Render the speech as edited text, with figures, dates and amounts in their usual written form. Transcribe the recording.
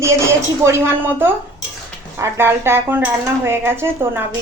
দিয়ে দিয়েছি পরিমাণ মতো। আর ডালটা এখন রান্না হয়ে গেছে, তো নামিয়ে।